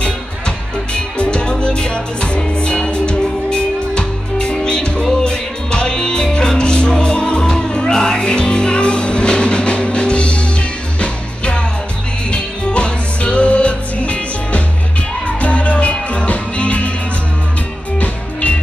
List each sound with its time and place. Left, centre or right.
0.9 s music: left
17.9 s music: left